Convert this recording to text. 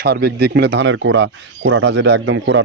সার্বিক দিক মিলে ধানের কোড়াটা যেটা একদম কোড়া।